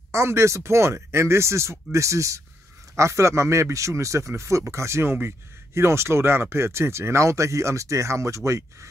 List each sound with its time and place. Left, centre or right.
0.1 s speech: right